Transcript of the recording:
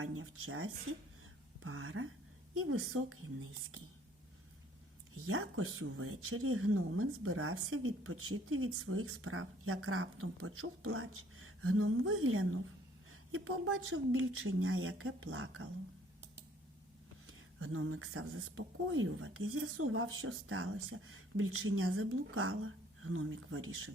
В часі, пара і високий низький. Якось увечері гномик збирався відпочити від своїх справ, як раптом почув плач. Гном виглянув і побачив більченя, яке плакало. Гномик став заспокоювати, з'ясував, що сталося. Більченя заблукала. Гномик вирішив.